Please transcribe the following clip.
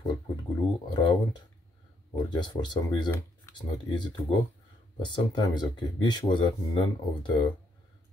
We'll put glue around, or just for some reason it's not easy to go, but sometimes it's okay. Be sure that none of the